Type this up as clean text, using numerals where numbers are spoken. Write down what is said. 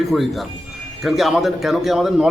করে দিতে পারবো। কেন কি আমাদের।